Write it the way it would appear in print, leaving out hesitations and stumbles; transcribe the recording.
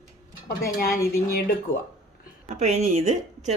അപ്പോൾ ഞാൻ ഇതിങ്ങി എടുക്കുക. അപ്പോൾ ഇനി ഇത്.